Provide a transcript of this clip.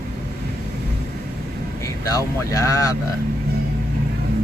E dá uma olhada.